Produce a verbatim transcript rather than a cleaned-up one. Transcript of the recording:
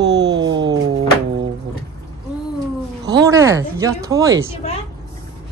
Hold it, your toys.